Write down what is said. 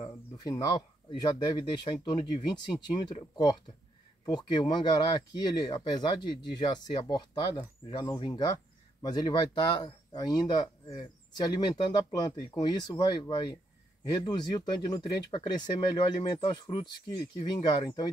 Do final, já deve deixar em torno de 20 centímetros, corta. Porque o mangará aqui, ele, apesar de já ser abortada, já não vingar, mas ele vai estar ainda se alimentando da planta. E com isso vai reduzir o tanto de nutriente para crescer melhor, alimentar os frutos que vingaram. Então,